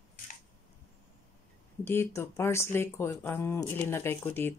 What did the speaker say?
Dito, parsley ko ang ilinagay ko dito.